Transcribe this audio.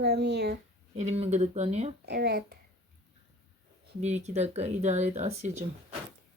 Gıdıklanıyor. Elim mi gıdıklanıyor? Evet. 1-2 dakika idare et Asya'cığım.